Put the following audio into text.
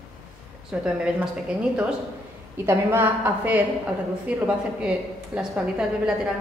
Sobre todo en bebés más pequeñitos. Y también va a hacer, al reducirlo, va a hacer que la espaldita del bebé lateral.